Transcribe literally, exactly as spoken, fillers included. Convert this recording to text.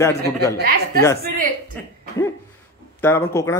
That's good girl. That's the Yes. spirit. तर आपण कोकणात.